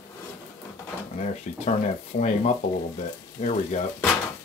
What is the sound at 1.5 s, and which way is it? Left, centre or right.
Speech, left.